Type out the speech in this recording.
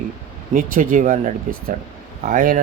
నిత్య జీవాన్ని నడిపిస్తాడు. ఆయన.